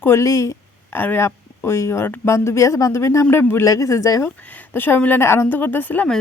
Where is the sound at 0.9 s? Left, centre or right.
Left.